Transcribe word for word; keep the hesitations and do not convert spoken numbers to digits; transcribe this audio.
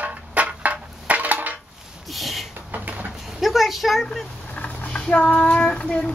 You got sharp little, sharp little.